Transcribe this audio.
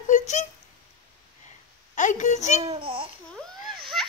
Gucci. Gucci.